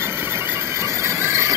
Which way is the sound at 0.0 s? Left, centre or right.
Right.